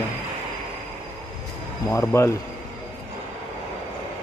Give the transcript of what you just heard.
Marble.